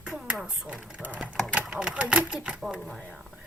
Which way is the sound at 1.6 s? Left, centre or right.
Centre.